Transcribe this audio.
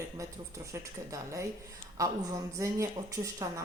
Metrów troszeczkę dalej, a urządzenie oczyszcza nam.